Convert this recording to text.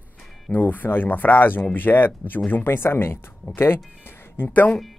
No final de uma frase, de um objeto, de um pensamento, ok? Então,